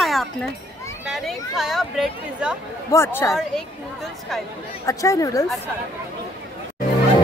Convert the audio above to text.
खाया आपने? मैंने खाया ब्रेड पिज्जा, वो अच्छा है। और एक नूडल्स खाए। अच्छा है नूडल्स। अच्छा।